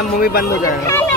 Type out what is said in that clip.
Movie बंद हो जाएगा।